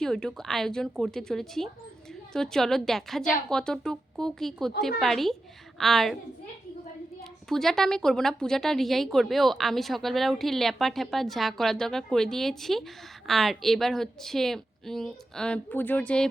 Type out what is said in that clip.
ওইটুকু আয়োজন করতে চলেছি। তো চলো দেখা যাক কতটুকু কি করতে পারি। আর পূজাটা আমি করবো না, পূজাটা রিয়াই করবে। ও আমি সকালবেলা উঠে লেপা ঠেপা যা করার দরকার করে দিয়েছি। আর এবার হচ্ছে পুজোর যে।